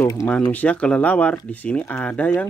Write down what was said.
Tuh, manusia kelelawar. Di sini ada yang